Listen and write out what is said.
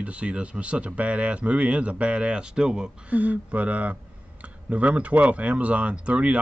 To see this. It was such a badass movie, and it's a badass steelbook. But November 12th, Amazon, $30.